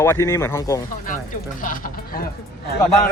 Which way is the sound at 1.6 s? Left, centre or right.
Left.